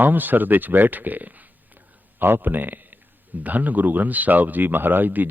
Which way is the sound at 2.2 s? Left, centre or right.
Right.